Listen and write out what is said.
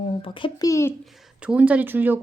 막 햇빛 좋은 자리 주려고.